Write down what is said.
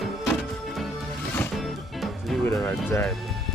Today wey na die, man.